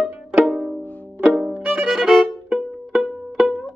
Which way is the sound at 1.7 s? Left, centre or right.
Centre.